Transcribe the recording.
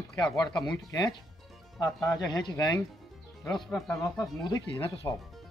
Porque agora está muito quente. À tarde a gente vem transplantar nossas mudas aqui, né, pessoal?